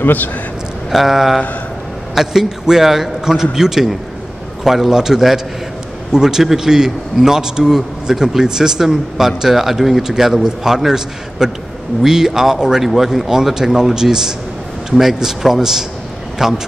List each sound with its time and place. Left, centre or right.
0.0 s a man's voice: left
0.9 s a man's voice: centre